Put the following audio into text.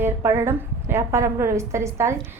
ఏర్పడడం, వ్యాపారంలో విస్తరిస్తారు.